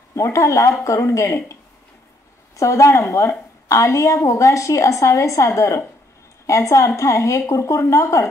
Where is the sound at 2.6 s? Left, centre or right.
Left.